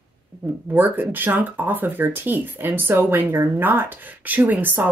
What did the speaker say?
Work junk off of your teeth. And so when you're not chewing solid